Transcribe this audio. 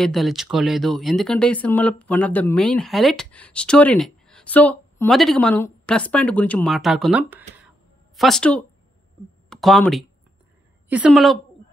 దలుచుకోలేదు, ఎందుకంటే ఈ సినిమాలో one of the main highlight స్టోరీనే. So మొదటిగా మనం ప్లస్ పాయింట్ గురించి మాట్లాడుకుందాం. First comedy. ఈ సినిమాలో